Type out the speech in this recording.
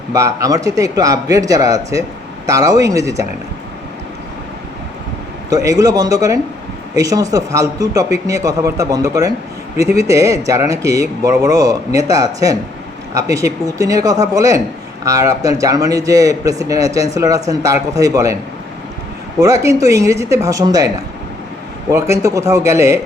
বা আমার চেয়ে একটু আপগ্রেড যারা আছে তারাও ইংরেজি জানে না। তো এগুলো বন্ধ করেন, এই সমস্ত ফালতু টপিক নিয়ে কথাবার্তা বন্ধ করেন। পৃথিবীতে যারা নাকি বড় বড় নেতা আছেন, আপনি সেই পুতিনের কথা বলেন আর আপনার জার্মানির যে প্রেসিডেন্ট চ্যান্সেলর আছেন তার কথাই বলেন, ওরা কিন্তু ইংরেজিতে ভাষণ দেয় না। ওরা কিন্তু কোথাও গেলে।